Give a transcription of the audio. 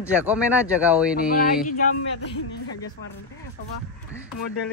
Aja, komen aja kau ini. Apalagi jamet ini guys, apa model.